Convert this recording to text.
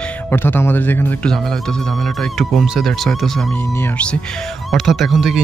অর্থাৎ আমাদের যেখানে একটু ঝামেলা হইতেছে, ঝামেলাটা একটু কমছে, দ্যাটস হইতেছে আমি নিয়ে আসছি। অর্থাৎ এখন থেকে।